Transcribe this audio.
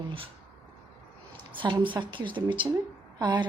Olur. Sarımsak girdim içine. Harika.